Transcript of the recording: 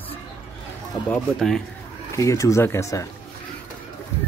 अब आप बताएं कि ये चूज़ा कैसा है।